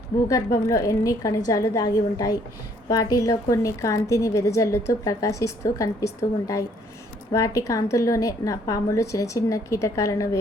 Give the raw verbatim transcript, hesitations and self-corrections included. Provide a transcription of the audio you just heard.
భూగర్భంలో ఎన్ని ఖనిజాలు దాగి ఉంటాయి. వాటిల్లో కొన్ని కాంతిని వెదజల్లుతూ ప్రకాశిస్తూ కనిపిస్తూ ఉంటాయి. వాటి కాంతుల్లోనే నా పాములు చిన్న చిన్న కీటకాలను.